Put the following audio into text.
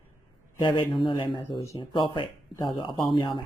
Debit နှုတ်လိုက်မယ်ဆိုလို့ရှိရင် profit ဒါဆိုအပေါင်းများမယ်။